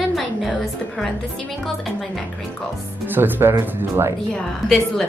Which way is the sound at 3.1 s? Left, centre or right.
Right.